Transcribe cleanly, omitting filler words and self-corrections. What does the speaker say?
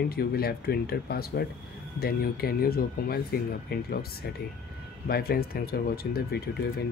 You will have to enter password, then you can use Oppo mobile fingerprint lock setting. Bye friends, thanks for watching the video. Do you have any